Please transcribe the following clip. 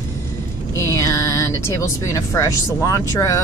And a tablespoon of fresh cilantro.